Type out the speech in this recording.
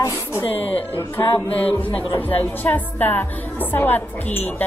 Ciasty, kawy, różnego rodzaju ciasta, sałatki.